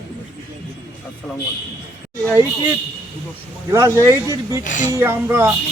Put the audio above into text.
আসসালামু আলাইকুম। ক্লাস 8-এর বৃত্তি আমরা।